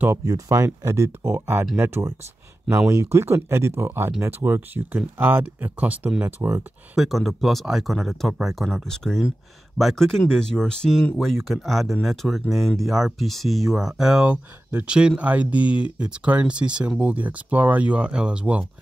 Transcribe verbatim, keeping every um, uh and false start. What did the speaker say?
top, you'd find edit or add networks. Now, when you click on edit or add networks, you can add a custom network. Click on the plus icon at the top right corner of the screen. By clicking this, you are seeing where you can add the network name, the R P C U R L, the chain I D, its currency symbol, the Explorer U R L as well.